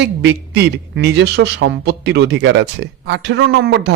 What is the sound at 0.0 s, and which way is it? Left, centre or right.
Speech, right.